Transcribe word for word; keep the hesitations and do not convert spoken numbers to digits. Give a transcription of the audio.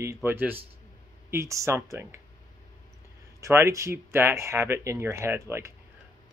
But just eat something. Try to keep that habit in your head. Like,